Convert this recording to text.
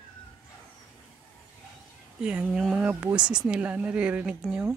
Yan yung mga boses nila, naririnig nyo.